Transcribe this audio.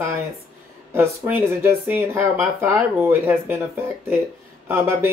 Science screenings and just seeing how my thyroid has been affected by being